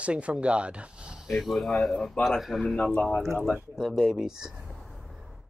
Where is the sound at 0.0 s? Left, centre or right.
Right.